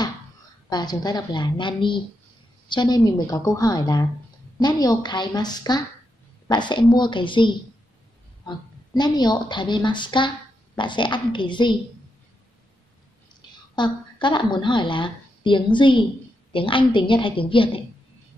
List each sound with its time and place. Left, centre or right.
0.7 s a woman's voice: centre
13.4 s a sound: centre
13.7 s a woman's voice: centre